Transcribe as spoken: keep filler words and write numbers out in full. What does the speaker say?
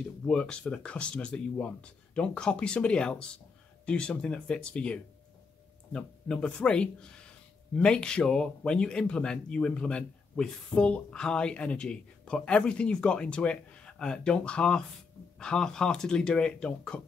That works for the customers that you want. Don't copy somebody else. Do something that fits for you. No, number three, make sure when you implement, you implement with full high energy. Put everything you've got into it. Uh, don't half, half-heartedly do it. Don't cut